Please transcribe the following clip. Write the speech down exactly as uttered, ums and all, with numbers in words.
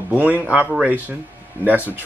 Boolean operation, and that's a